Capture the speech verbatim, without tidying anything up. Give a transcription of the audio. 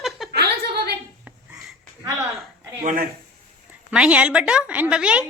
હાલો શોભાબેન, હાલો હાલો. અરે. કોને? માહી હાલ બટો, એન બાબી.